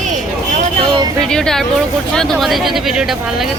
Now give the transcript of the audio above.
তো ভিডিওটা আর বড় করছি না, তোমাদের যদি ভিডিওটা ভালো লাগে।